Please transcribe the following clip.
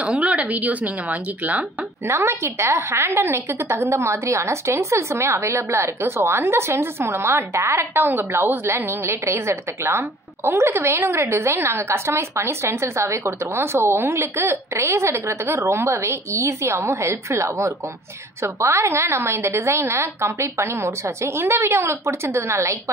உங்களோட வீடியோஸ் நீங்கள் வாங்கிக்கலாம். நம்ம கிட்ட ஹேண்ட் அண்ட் நெக்குக்கு தகுந்த மாதிரியான ஸ்டென்சில்ஸுமே அவைலபிளாக இருக்குது. ஸோ அந்த ஸ்டென்சில்ஸ் மூலமாக டேரெக்டாக உங்கள் ப்ளவுஸில் நீங்களே ட்ரேஸ் எடுத்துக்கலாம். உங்களுக்கு வேணுங்கிற டிசைன் நாங்கள் கஸ்டமைஸ் பண்ணி ஸ்டென்சில்ஸாகவே கொடுத்துருவோம். ஸோ உங்களுக்கு ட்ரேஸ் எடுக்கிறதுக்கு ரொம்பவே ஈஸியாகவும் ஹெல்ப்ஃபுல்லாகவும் இருக்கும். ஸோ பாருங்கள், நம்ம இந்த டிசைனை கம்ப்ளீட் பண்ணி முடிச்சாச்சு. இந்த வீடியோ உங்களுக்கு பிடிச்சிருந்ததுன்னா லைக்